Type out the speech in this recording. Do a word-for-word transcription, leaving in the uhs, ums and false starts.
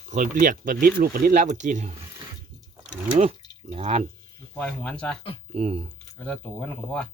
คอยเรียกปนิดลูกปนิดแล้วเมื่อกี้นี่อืมงาน ปล่อยหัวมันซะ อืม เอาแต่ตัวมันก็พอ